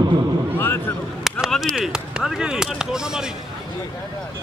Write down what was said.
چل ودھ گئی، ودھ گئی۔